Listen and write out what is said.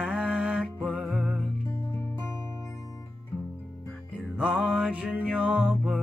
Mad world, enlarging your world.